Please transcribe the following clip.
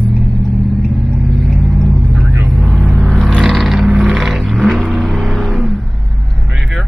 Here we go. Are you here?